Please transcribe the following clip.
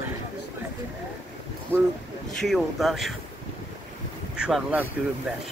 Bu iki yoldaş uşaqlar görüblər.